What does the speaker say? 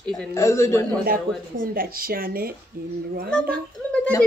Even know what that word is. Ndagukunda cyane in Rwanda.